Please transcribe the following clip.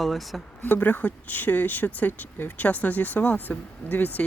Добре, хоч що це вчасно з'ясувалося. Дивіться.